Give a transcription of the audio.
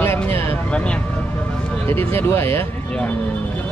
Lemnya. Lemnya. Jadi itunya dua ya? Ya.